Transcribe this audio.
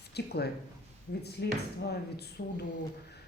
Втікли від слідства, від суду.